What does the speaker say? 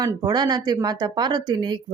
ભોળાનાથે માતા પાર્વતીને એક